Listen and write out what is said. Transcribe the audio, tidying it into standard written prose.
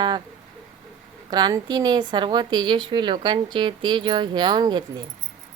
क्रांतीने सर्व तेजस्वी लोकांचे तेज हिरावून घेतले.